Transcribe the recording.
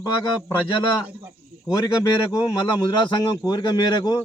బాగా ప్రజల కోరిక మేరకు, మళ్ళా ముదిరాజ్ సంఘం కోరిక మేరకు.